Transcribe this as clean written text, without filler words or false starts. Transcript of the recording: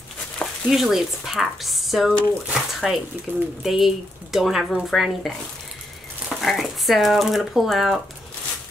Usually it's packed so tight, they don't have room for anything. All right, so I'm gonna pull out.